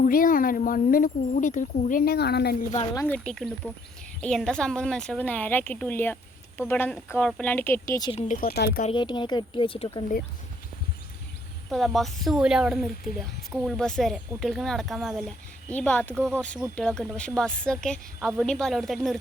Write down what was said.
കുഴി കാണാൻ മണ്ണിന് കൂടി കുഴി തന്നെ കാണാൻ വെള്ളം കെട്ടിയിട്ടുണ്ട്. ഇപ്പോൾ എന്താ സംഭവം മനസ്സിലാവും, നേരാക്കിയിട്ടില്ല. ഇപ്പോൾ ഇവിടെ കുഴപ്പമില്ലാണ്ട് കെട്ടി വെച്ചിട്ടുണ്ട്. താൽക്കാലികമായിട്ട് ഇങ്ങനെ കെട്ടി വെച്ചിട്ടൊക്കെ ഉണ്ട്. ഇപ്പോൾ ബസ് പോലും അവിടെ നിർത്തിയില്ല, സ്കൂൾ ബസ് വരെ കുട്ടികൾക്ക് നടക്കാൻ പാകില്ല. ഈ ഭാഗത്തൊക്കെ കുറച്ച് കുട്ടികളൊക്കെ ഉണ്ട്. പക്ഷെ ബസ്സൊക്കെ അവിടെയും പലയിടത്തായിട്ട്.